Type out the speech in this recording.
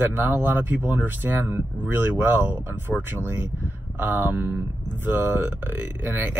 That not a lot of people understand really well, unfortunately. And